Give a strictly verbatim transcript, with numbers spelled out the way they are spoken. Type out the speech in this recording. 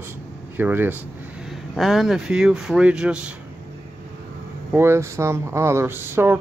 Here it is. And a few fridges with some other sort.